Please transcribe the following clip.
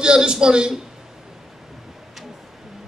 Here this morning.